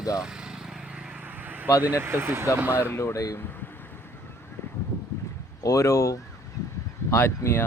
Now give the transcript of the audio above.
18 സിദ്ധന്മാരിലൂടെയും ഓരോ ആത്മീയ.